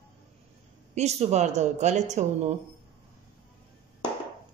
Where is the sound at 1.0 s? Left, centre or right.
Right.